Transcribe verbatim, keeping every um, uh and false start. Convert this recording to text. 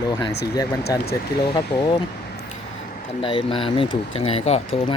โลห่างสี่แยกวันจันทร์เจ็ดกิโลครับผม ท่านใดมาไม่ถูกยังไงก็โทรมา